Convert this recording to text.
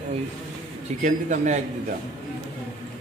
ওই চিকেন দিতাম না এগ দিতাম?